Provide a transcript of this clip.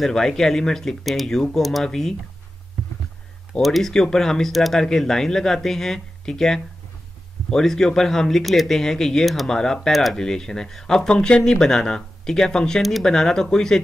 अंदर y के elements लिखते हैं u, v, और इसके ऊपर हम इस तरह करके लाइन लगाते हैं, ठीक है, और इसके ऊपर हम लिख लेते हैं कि ये हमारा पहला रिलेशन है। अब फंक्शन नहीं बनाना, ठीक है, फंक्शन नहीं बनाना तो कोई से।